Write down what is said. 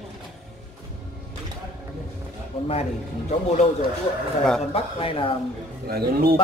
Con mai thì cháu mua lâu rồi chú ạ. Vâng. Còn Bắc may là Lu.